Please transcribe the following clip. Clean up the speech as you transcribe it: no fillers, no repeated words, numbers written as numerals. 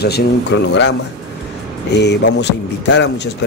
Haciendo un cronograma, vamos a invitar a muchas personas.